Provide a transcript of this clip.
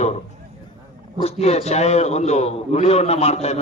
ಕುಸ್ತಿಯ ಛಾಯೆ ಒಂದು ವಿಡಿಯೋವನ್ನ ಮಾಡ್ತಾ ಇದ್ದಾರೆ.